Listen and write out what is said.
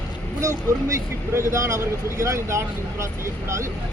இவ்வளவு பொறுமைக்கு பிறகுதான் அவர்கள் சொல்கிறார், இந்த ஆண்டு உம்ரா செய்யக்கூடாது.